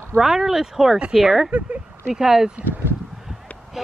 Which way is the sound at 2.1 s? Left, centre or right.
Centre.